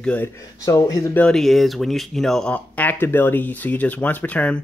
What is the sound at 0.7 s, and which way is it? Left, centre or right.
Speech, left.